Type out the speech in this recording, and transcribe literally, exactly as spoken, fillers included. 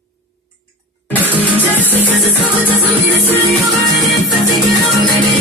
Just because it's over doesn't mean it's really over. And if I think it over, maybe.